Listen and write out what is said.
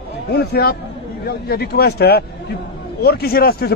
उनसे आप ये रिक्वेस्ट है कि और किसी रास्ते से।